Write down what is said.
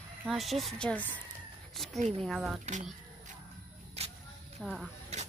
Now she's just screaming about me.